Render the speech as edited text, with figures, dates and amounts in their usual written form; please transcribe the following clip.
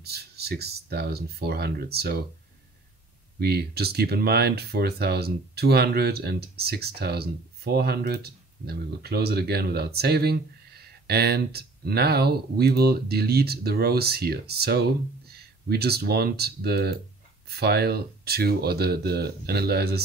6400. So we just keep in mind 4200 and 6400. And then we will close it again without saving. And now we will delete the rows here. So we just want the file to, or the analysis.